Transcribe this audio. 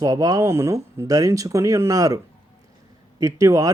స్వభావమును ధరించుకొని ఉన్నారు. ఇట్టి.